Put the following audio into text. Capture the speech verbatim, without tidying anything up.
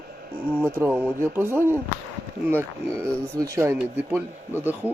Метровому діапазоні на е, звичайний диполь на даху.